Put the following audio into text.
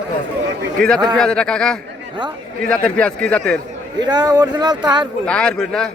কি জাতের পেঁয়াজ এটা কাকা? হ্যাঁ? কি জাতের পেঁয়াজ, কি জাতের? এটা অরিজিনাল তাহেরপুর। তাহেরপুর না?